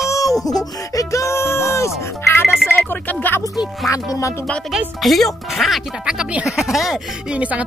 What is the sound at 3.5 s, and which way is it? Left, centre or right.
Speech, centre.